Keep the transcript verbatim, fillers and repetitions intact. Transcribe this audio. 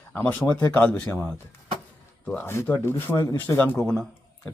আমার সময় থেকে কাজ বেশি আমার হাতে। তো আমি তো আর ডিউটির সময় নিশ্চয়ই গান করবো না। এটা।